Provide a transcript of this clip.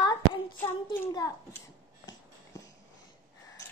And something else.